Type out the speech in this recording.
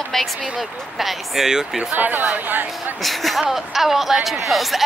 Makes me look nice. Yeah, you look beautiful. I won't let you post.